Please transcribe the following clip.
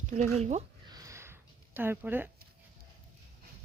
তুলে ফেলবো। তারপরে।